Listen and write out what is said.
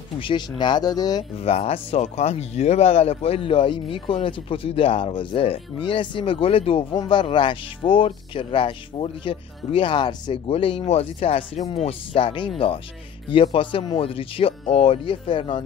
پوشش نداده و ساکا هم یه بغل پای لایی می‌کنه توپو توی دروازه. می‌رسیم به گل دوم و رشفورد، که رشفوردی که روی هر سه گل این بازی تاثیر مستقیم داشت. یه پاس مودریچی عالی.